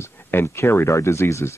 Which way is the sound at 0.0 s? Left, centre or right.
Left.